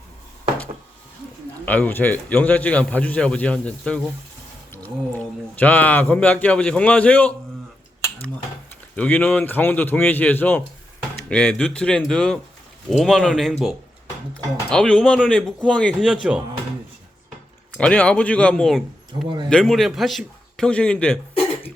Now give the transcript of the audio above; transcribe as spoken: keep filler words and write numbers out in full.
아유, 제 영상 찍어 한번 봐주세요, 아버지. 한 잔 떨고. 어, 뭐. 자, 건배할게요, 아버지. 건강하세요. 얼마. 여기는 강원도 동해시에서 예, 뉴트렌드 오만 원의 행복. 묵호항. 아버지 오만 원에 묵호항에 괜찮죠? 아, 그렇지. 아니, 아버지가 뭐 저번에 내일 모레 팔십 평생인데.